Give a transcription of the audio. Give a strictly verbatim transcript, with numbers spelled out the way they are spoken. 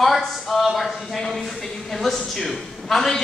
Parts of Argentine tango music that you can listen to. How many